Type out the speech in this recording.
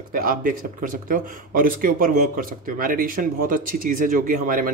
आप भी एक्सेप्ट कर सकते हो और उसके ऊपर वर्क कर सकते हो। मेडिटेशन बहुत अच्छी चीज़ है जो कि हमारे।